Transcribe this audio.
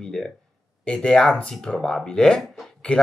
Ed è anzi probabile che la